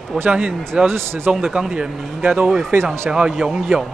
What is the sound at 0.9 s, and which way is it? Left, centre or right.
Speech, right.